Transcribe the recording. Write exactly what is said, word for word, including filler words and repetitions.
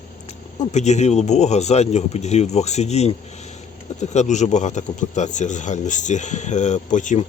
Ну, підігрів лобового, заднього, підігрів двох сидінь. Така дуже багата комплектація в загальності. Е, Потім.